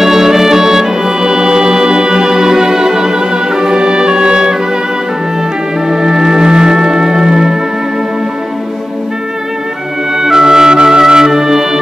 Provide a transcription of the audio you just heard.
(no speech)